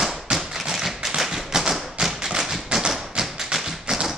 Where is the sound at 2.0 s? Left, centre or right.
Centre.